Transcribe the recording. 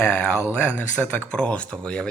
Але не все так просто.